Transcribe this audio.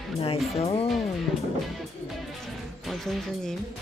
Nice on. 자, 권선수님.